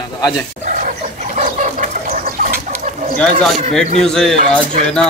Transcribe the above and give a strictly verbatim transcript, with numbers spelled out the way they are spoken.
आ जाए। गाइस आज bad news है, आज जो है ना।